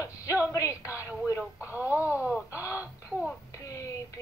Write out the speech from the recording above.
Somebody's got a little cold. Poor baby.